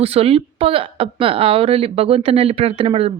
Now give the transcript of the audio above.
ಸ್ವಲ್ಪ ಅವರಲ್ಲಿ ಭಗವಂತನಲ್ಲಿ ಪ್ರಾರ್ಥನೆ ಮಾಡಿದ್ರೆ.